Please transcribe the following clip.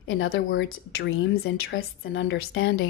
In other words, dreams, interests, and understanding.